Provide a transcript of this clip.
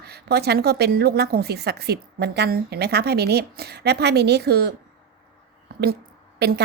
เพราะฉันก็เป็นลูกรักของสิ่งศักดิ์สิทธิ์เหมือนกันเห็นไหมคะไพ่ใบนี้ และไพ่ใบนี้คือ เป็น